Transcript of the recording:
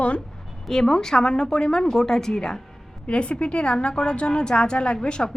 এবং সামান্য পরিমাণ গোটা জিরা। রেসিপিটি রান্না করার জন্য যা যা লাগবে সব।